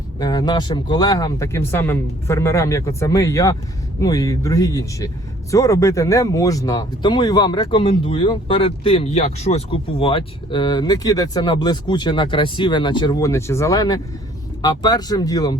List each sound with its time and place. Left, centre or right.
0.2 s speech: centre